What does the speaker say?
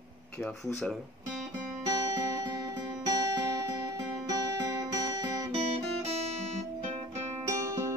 Kia fusa.